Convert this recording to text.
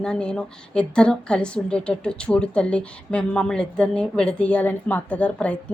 నేను ఇద్దరం కలిసి ఉండేటట్టు చూడు తల్లి. మేము మమ్మల్ని ఇద్దరిని విడదీయాలని మా అత్తగారు ప్రయత్నం.